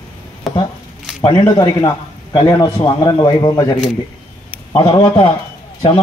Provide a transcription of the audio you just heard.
12వ తారీఖున కళ్యాణోత్సవం అంగరంగ వైభవంగా జరిగింది. ఆ తర్వాత.